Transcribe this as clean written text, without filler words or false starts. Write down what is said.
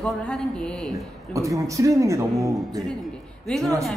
제거를 하는 게 네. 어떻게 보면 추리는 게 너무 추리는 게 왜 그러냐면.